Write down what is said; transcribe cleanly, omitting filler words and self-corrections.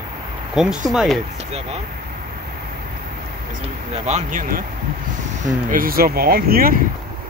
Kommst du mal jetzt? Sehr warm. Es ist wirklich sehr warm hier, ne? Es ist sehr warm hier.